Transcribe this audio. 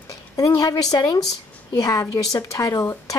And then you have your settings. You have your subtitle text.